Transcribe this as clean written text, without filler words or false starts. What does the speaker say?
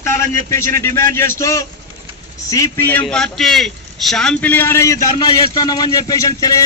చెప్పేసి డిమాండ్ చేస్తూ CPM party షాంపిల్గానే ఈ ధర్నా చేస్తున్నామని చెప్పేసి.